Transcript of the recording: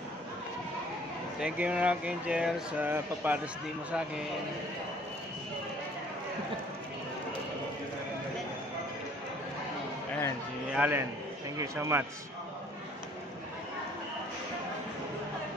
Thank you, Rock Angel, sa papadas di mo sa akin. Ayan, si Allen. Thank you so much.